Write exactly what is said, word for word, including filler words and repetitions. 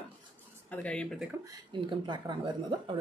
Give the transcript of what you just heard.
അത് കഴിയുമ്പോഴത്തേക്കും ഇൻകം ട്രാക്കറാണ് വരുന്നത്. അവിടെ.